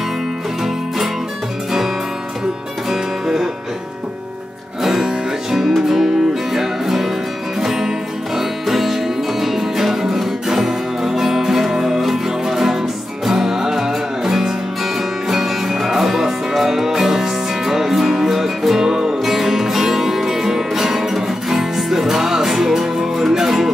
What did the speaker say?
Как хочу я, как хочу я говноваром стать, обосрав свою я койку, сразу лягу.